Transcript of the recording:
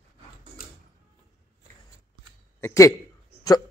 നിക്കേ.